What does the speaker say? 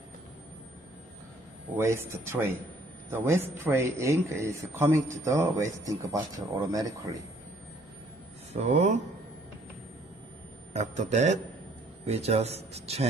Waste tray. The waste tray ink is coming to the waste ink bottle automatically. So after that, we just change.